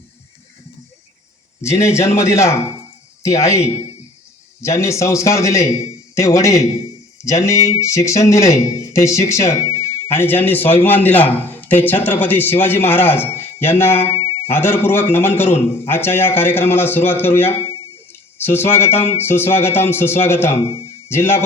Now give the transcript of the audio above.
जिने जन्म दिला ती आई, ज्यांनी संस्कार दिले ते वडील, ज्यांनी शिक्षण दिले ते शिक्षक आणि ज्यांनी स्वाभिमान दिला ते छत्रपती शिवाजी महाराज यांना आदरपूर्वक नमन करून आजच्या या कार्यक्रमाला सुरुवात करूया. सुस्वागतम, सुस्वागतम, सुस्वागतम. जिल्हा.